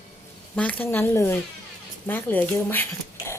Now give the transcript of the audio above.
มาร์กทั้งนั้นเลย มาร์กเหลือเยอะมาก